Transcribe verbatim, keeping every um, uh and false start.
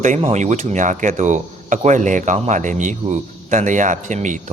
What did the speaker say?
သိန်းမောင်၏ဝတ္ထုများကဲ့သို့အကွက်လယ်ကောင်းမှလည်မည်ဟုတန်တရာဖြစ်မိ။